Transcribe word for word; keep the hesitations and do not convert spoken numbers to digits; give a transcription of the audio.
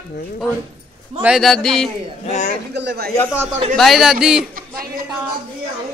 और बाय दादी, बाय दादी।